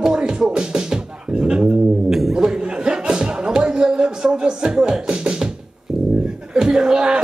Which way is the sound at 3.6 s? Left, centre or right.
Right.